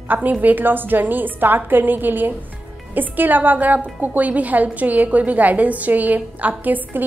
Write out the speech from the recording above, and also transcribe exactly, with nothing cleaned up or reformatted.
अपनी weight loss journey start करने के लिए। इसके अलावा अगर आपको कोई भी हेल्प चाहिए, कोई भी गाइडेंस चाहिए, आपके स्क्रीन।